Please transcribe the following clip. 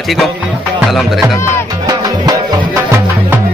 ٹھیک ہو؟ الحمدللہ۔